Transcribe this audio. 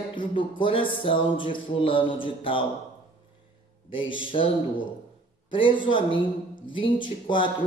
Do coração de fulano de tal, deixando-o preso a mim 24